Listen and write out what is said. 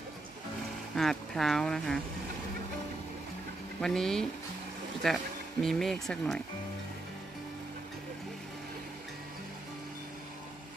หาดพร้าวนะคะ วันนี้ จะมีเมฆสักหน่อย